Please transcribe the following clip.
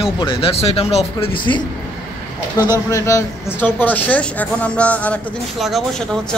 উপরে, দ্যাটস এটা আমরা অফ করে দিছি। অফ করে দেওয়ার পরে এটা ইনস্টল করা শেষ। এখন আমরা আর একটা জিনিস লাগাবো, সেটা হচ্ছে।